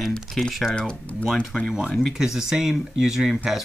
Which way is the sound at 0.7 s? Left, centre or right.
Centre.